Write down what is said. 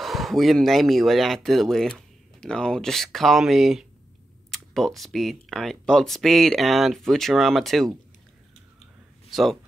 We didn't name you that, did we? No, just call me Bolt Speed. Alright, Bolt Speed and Futurama 2. So,